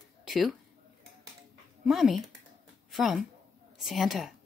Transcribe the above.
To Mommy from Santa.